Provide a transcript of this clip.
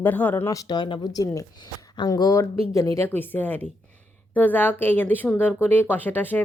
হর নষ্ট হয় না, বুঝছেন নি? আঙ্গর বিজ্ঞানীরা কইছে আরি। তো যাক, এইখান দিয়ে সুন্দর করে কষে টষে।